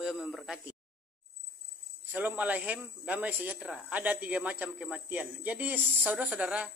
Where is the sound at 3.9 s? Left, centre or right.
Right.